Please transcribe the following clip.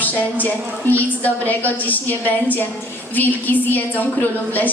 Wszędzie, nic dobrego dziś nie będzie. Wilki zjedzą królów w lesie.